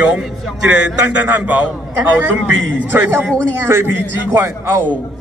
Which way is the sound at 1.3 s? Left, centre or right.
Right.